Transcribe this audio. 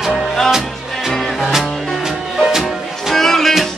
Understand. Foolish.